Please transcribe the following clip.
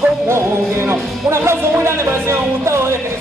Como que no. Un aplauso muy grande para el señor Gustavo de.